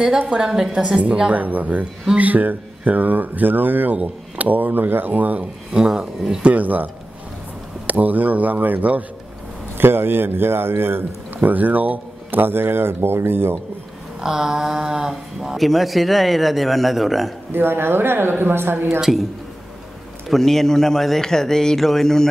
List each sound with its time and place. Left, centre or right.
0.3 s a woman's voice: centre
1.3 s speech: right
5.7 s a woman's voice: centre
6.4 s speech: right
9.8 s a man's voice: right
11.4 s speech: right
12.4 s a man's voice: right
14.2 s speech: centre
15.5 s speech: centre
17.5 s a man's voice: right
18.9 s speech: centre
20.2 s a man's voice: centre